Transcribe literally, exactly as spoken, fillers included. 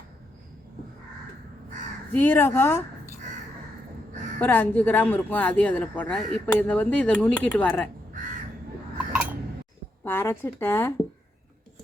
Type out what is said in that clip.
ஜீரகம் ஒரு அஞ்சு கிராம் இருக்கும், அதையும் அதில் போடுறேன். இப்போ இதை வந்து இதை நுணுக்கிட்டு வர்றேன். இப்போ அரைச்சிட்டேன்.